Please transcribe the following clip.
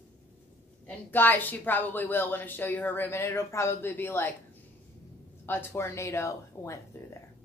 And guys, she probably will want to show you her room, and it'll probably be like a tornado went through there.